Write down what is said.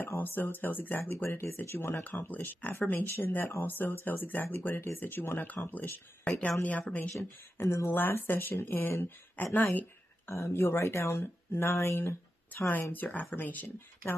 Also tells exactly what it is that you want to accomplish. Affirmation that also tells exactly what it is that you want to accomplish. Write down the affirmation. And then the last session in at night, you'll write down 9 times your affirmation. Now,